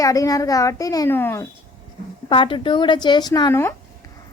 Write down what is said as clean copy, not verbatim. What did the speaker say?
అడిగినారు కాబట్టి నేను పార్ట్ 2 కూడా చేసినాను.